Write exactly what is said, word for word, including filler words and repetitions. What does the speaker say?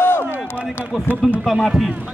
न्यायपालिकाको स्वतन्त्रतामाथि।